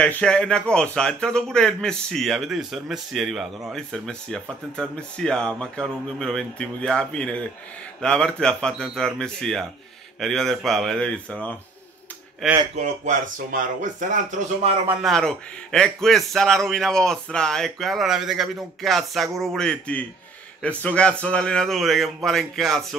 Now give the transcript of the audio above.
C'è una cosa, è entrato pure il Messia, avete visto? Il Messia è arrivato, no? Visto il Messia, ha fatto entrare il Messia, mancavano più o meno 20 minuti alla fine della partita, ha fatto entrare il Messia. È arrivato il Papa, avete visto, no? Eccolo qua il Somaro, questo è un altro Somaro Mannaro, e questa è la rovina vostra. Ecco, allora avete capito un cazzo, Curupuletti. E sto cazzo d'allenatore che non vale un cazzo.